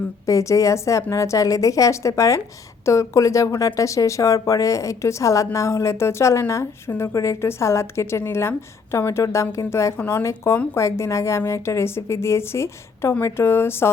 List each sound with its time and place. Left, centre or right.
0.3 s a woman's voice: left
10.0 s speech: left
10.2 s a woman's voice: left